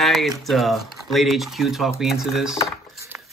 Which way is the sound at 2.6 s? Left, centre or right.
Centre.